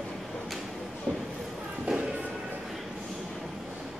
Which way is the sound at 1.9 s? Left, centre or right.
Right.